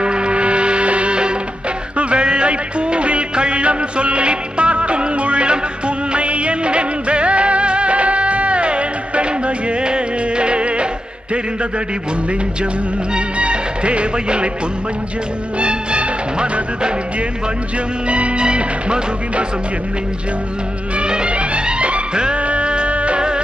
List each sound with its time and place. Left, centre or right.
0.0 s music: right
2.0 s music of bollywood: right
13.1 s music: right
15.6 s music: right
18.0 s music: right
21.0 s music: right